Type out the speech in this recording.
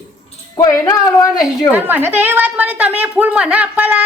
કોઈને હાલવા નહીં ગયો. મને તો એ વાત મળી, તમે એ ફૂલ મને આપવા.